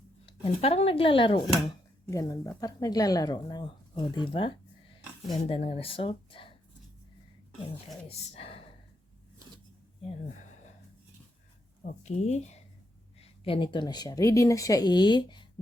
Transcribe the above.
Yan, parang naglalaro lang. Ganun ba? Parang naglalaro lang. O, diba? Ganda ng result. Yan, guys. Yan. Okay. Ganito na siya. Ready na siya.